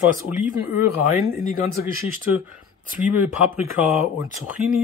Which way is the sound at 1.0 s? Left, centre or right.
Left.